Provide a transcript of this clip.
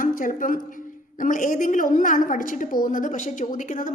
ചിലപ്പം നമ്മൾ ഏതെങ്കിലും ഒന്നാണ് പഠിച്ചിട്ട് പോകുന്നത്, പക്ഷെ ചോദിക്കുന്നത്.